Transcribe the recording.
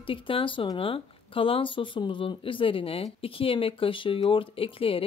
Döktükten sonra kalan sosumuzun üzerine 2 yemek kaşığı yoğurt ekleyerek